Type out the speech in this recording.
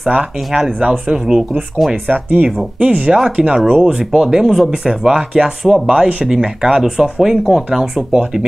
Em realizar os seus lucros com esse ativo. E já aqui na Rose, podemos observar que a sua baixa de mercado só foi encontrar um suporte.